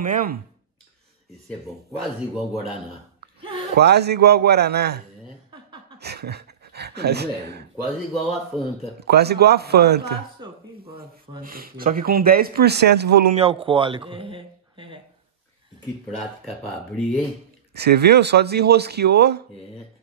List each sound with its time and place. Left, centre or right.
0.0 s speech: right
3.7 s speech: right
9.0 s speech: right
10.4 s speech: centre
11.0 s speech: right
13.3 s speech: right
16.1 s speech: centre
17.7 s speech: right